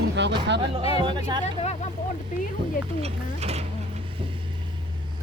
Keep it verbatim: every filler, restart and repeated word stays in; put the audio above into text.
เขาก็ชัด เออโรยก็ชัด แต่ว่าบางโอนปีรุ่นใหญ่ตูดนะ